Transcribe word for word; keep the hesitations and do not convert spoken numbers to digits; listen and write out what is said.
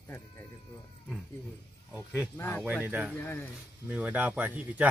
โอเคเอาไว้นี่ได้ มีเวลาไปที่กิจ